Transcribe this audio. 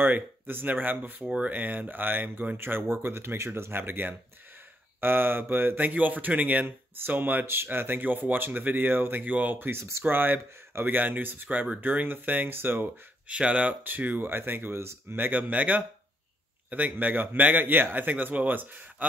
Sorry, this has never happened before, and I'm going to try to work with it to make sure it doesn't happen again. But thank you all for tuning in so much. Thank you all for watching the video. Thank you all. Please subscribe. We got a new subscriber during the thing, so shout out to, I think it was Mega Mega? I think Mega Mega. Yeah, I think that's what it was.